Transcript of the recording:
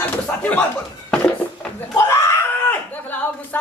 गुस्सा के बोल बोल। देख ला गुस्सा।